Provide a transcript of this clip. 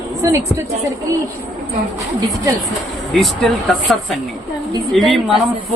So next వచ్చేసరికి digitals. Digital tussars అన్ని. ఇవి మనం.